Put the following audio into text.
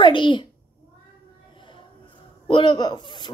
Freddy? What about